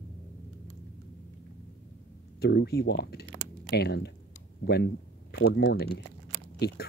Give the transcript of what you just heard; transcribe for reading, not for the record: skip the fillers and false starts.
Through he walked, and when toward morning a